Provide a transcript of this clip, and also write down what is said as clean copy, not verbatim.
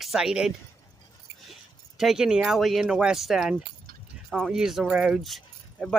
Excited. Taking the alley in the West End. I don't use the roads.